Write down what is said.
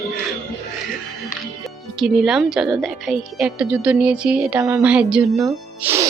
কী কী নিলাম চলো দেখাই। একটা জুতো নিয়েছি, এটা আমার মায়ের জন্য।